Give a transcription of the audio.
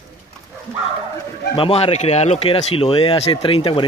Vamos a recrear lo que era Siloé hace 30, 40.